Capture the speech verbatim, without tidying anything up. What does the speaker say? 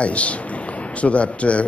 So that uh,